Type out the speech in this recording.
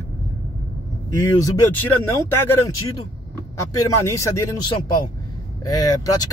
E o Zubeldía não está garantido a permanência dele no São Paulo.